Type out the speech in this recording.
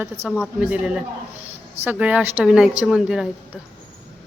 त्याचं महात्म्य दिलेलं आहे. सगळे अष्टविनायकचे मंदिर आहेत इथं.